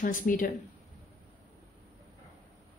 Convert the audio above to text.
Transmitter.